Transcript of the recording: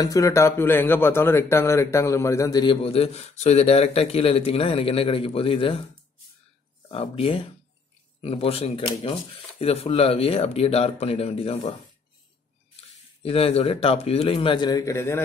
Front வியூவில் top வியூவில் எங்கே பார்த்தாலும் ரெக்டாங்குலர் ரெக்டாங்குலர் மாதிரி தான் தெரிய போகுது. ஸோ இதை டேரெக்டாக கீழே இழுத்தீங்கன்னா எனக்கு என்ன கிடைக்க போகுது, இதை அப்படியே இந்த போர்ஷன் கிடைக்கும். இதை ஃபுல்லாகவே அப்படியே டார்க் பண்ணிட வேண்டியதான்ப்பா. இதுதான் இதோடைய டாப் வியூ. இதில் இமேஜினரி கிடையாது, ஏன்னா